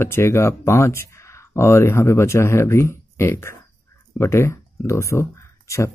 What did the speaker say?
बचेगा 5 और यहाँ पे बचा है अभी 1 बटे 256।